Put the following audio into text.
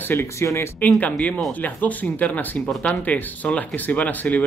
Elecciones en Cambiemos, las dos internas importantes son las que se van a celebrar.